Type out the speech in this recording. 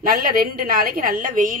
நல்ல 2 நாளைக்கு நல்ல வெயில்.